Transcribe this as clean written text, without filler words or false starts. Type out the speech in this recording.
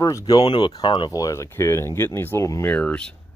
Going to a carnival as a kid and getting these little mirrors.